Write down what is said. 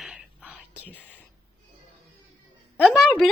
Akif. Ömer.